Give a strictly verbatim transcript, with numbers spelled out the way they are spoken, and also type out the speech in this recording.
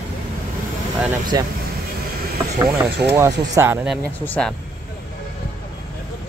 Đây, anh em xem. Số này là số số sàn anh em nhé, số sàn.